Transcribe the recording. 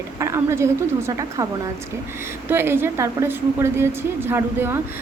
আর আমরা যেহেতু ধোসাটা খাবো না আজকে, তো এই যে তারপরে শুরু করে দিয়েছি ঝাড়ু দেওয়া।